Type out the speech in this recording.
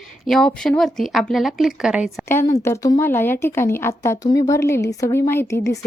या ऑप्शनवरती आपल्याला क्लिक करायचं. त्यानंतर तुम्हाला या ठिकाणी आता तुम्ही भरलेली सगळी माहिती दिसेल.